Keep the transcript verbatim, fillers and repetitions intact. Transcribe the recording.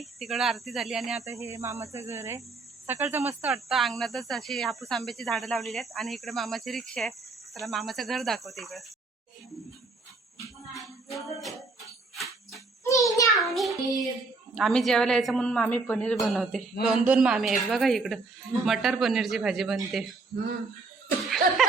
तिकडं आरती झाली आणि आता हे मामाचं घर आहे. सकाळचं मस्त वाटतं. अंगणातच अशी हापूस आंब्याची झाडं लावलेली आहेत आणि इकडे मामाची रिक्षा आहे. चला, मामाचं घर दाखवते इकडं. आम्ही जेवायला यायचं म्हणून मामी पनीर बनवते. दोन दोन मामी आहेत बघा इकडं. मटर पनीरची भाजी बनते.